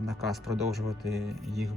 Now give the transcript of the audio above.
Наказ продовжувати їх.